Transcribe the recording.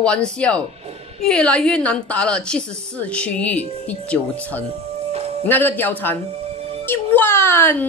玩笑，越来越难打了。74区域第9层，你看这个貂蝉，1万。